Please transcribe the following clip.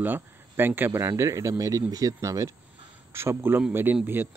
প্যাঙ্কা ব্র্যান্ডের, এটা made in ভিয়েতনামের, সবগুলো মেড ইন।